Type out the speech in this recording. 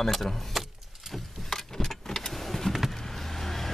Diâmetro.